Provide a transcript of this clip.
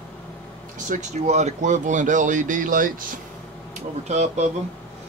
60 watt equivalent LED lights over top of them.